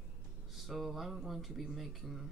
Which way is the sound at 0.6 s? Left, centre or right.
Centre.